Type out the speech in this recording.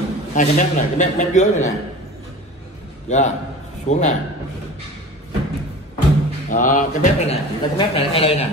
Hai cái mép này, cái mép dưới này nè. Yeah, xuống này. Đó, cái mép này nè, cái mép này ngay đây nè.